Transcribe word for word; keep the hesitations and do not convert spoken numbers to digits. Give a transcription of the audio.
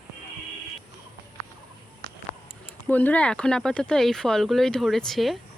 বন্ধুরা, এখন আপাতত এই ফলগুলোই ধরেছে।